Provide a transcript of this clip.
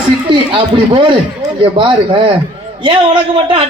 City அப்படி போடு. இங்க பாரு. ஏன் உனக்கு மட்டும்?